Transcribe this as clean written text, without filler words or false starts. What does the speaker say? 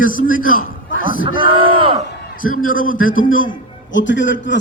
않겠습니까? 맞습니다. 지금 여러분 대통령 어떻게 될 것